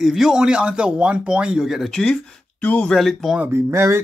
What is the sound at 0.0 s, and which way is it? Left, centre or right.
Speech, centre.